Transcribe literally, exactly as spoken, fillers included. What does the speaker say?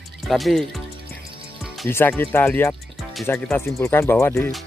Tapi bisa kita lihat, bisa kita simpulkan bahwa di.